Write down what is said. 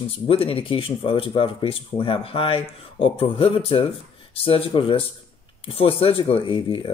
With an indication for aortic valve replacement who have high or prohibitive surgical risk for surgical AV.